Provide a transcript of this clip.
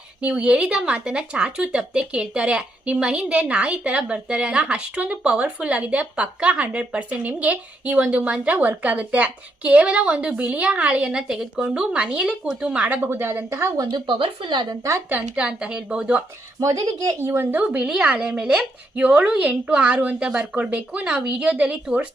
ನೀವು ಹೇಳಿದ ಮಾತನ್ನ ಚಾಚು ತಪ್ಪದೆ ಕೇಳ್ತಾರೆ, ನಿಮ್ಮ ಹಿಂದೆ ನಾಯಿ ತರ ಬರ್ತಾರೆ ಅಂತ. ಅಷ್ಟೊಂದು ಪವರ್ಫುಲ್ ಆಗಿದೆ. ಪಕ್ಕಾ 100% ನಿಮ್ಗೆ ಈ ಒಂದು ಮಂತ್ರ ವರ್ಕ್ ಆಗುತ್ತೆ. ಕೇವಲ ಒಂದು ಬಿಳಿಯ ಹಾಳೆಯನ್ನ ತೆಗೆದುಕೊಂಡು ಮನೆಯಲ್ಲೇ ಕೂತು ಮಾಡಬಹುದಾದಂತಹ ಒಂದು ಪವರ್ಫುಲ್ ಆದಂತಹ ತಂತ್ರ ಅಂತ ಹೇಳ್ಬಹುದು. ಮೊದಲಿಗೆ ಈ ಒಂದು ಬಿಳಿ ಹಾಳೆ ಮೇಲೆ 786 ಅಂತ ಬರ್ಕೊಳ್ಬೇಕು. ನಾವು ವಿಡಿಯೋದಲ್ಲಿ ತೋರಿಸ್ತಾ.